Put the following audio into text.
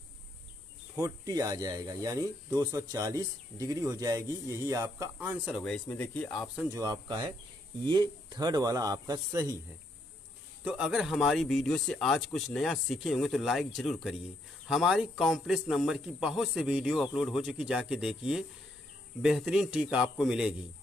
40 आ जाएगा, यानी 240 डिग्री हो जाएगी। यही आपका आंसर होगा। इसमें देखिए ऑप्शन जो आपका है ये थर्ड वाला आपका सही है। तो अगर हमारी वीडियो से आज कुछ नया सीखे होंगे तो लाइक जरूर करिए। हमारी कॉम्प्लेक्स नंबर की बहुत से वीडियो अपलोड हो चुकी, जाके देखिए, बेहतरीन टीक आपको मिलेगी।